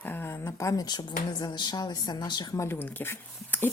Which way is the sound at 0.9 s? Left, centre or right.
Left.